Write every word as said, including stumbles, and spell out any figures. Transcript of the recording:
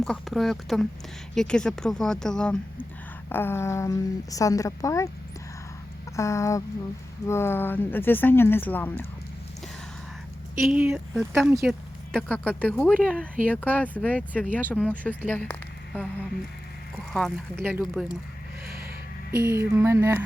Рамках проєкту, який запровадила Сандра Пай, в в'язання незламних. І там є така категорія, яка зветься «В'яжемо щось для коханих, для любимих». І в мене